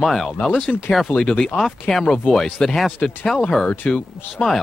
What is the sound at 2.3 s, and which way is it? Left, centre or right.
Speech, centre.